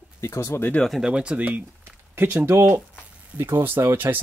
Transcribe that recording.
Because what they did, I think they went to the kitchen door because they were chasing